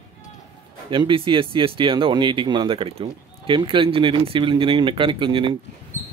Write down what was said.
MBC, SC, ST இருந்தால் 180க்கு மேலே இருந்தால் கிடைக்கும். Chemical engineering, civil engineering, mechanical engineering.